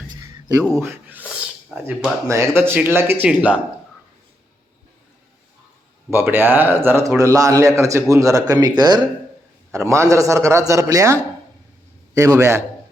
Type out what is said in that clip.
अयो, अजिबात नाही. एकदा चिडला की चिडला. बाबड्या, जरा थोडं लहान लेकराचे गुण जरा कमी कर. अरे, मांजरासारखं रात जरा पल्या. ए बाब्या.